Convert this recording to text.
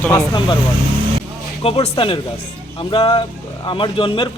5 নম্বর word, কবরস্থানের গাছ। আমরা আমার জন্মের।